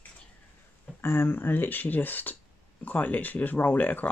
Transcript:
I literally just, quite literally just roll it across.